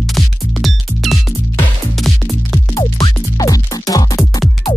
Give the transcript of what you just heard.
(no speech)